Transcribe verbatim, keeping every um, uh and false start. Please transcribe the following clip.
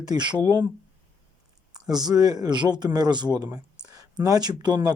Шолом з жовтими розводами, начебто на.